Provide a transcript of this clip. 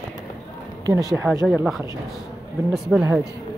كاينه شي حاجة يلا خرجات. بالنسبة لهادي.